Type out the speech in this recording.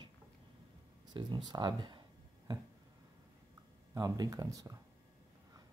Vocês não sabem. Não, brincando só.